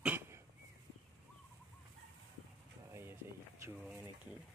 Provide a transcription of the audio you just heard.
Oh iya, sik ijo ngene iki.